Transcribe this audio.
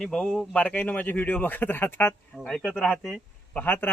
आणि भाऊ बारकाईनं माझे व्हिडिओ बघत राहतात, ऐकत राहते, पाहत.